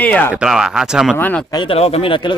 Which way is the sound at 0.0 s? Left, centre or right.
Centre.